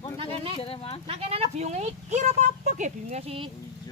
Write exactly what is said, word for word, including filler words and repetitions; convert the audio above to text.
Nang kene. Nang kene ana biyung iki ora apa-apa ge biyunge sih.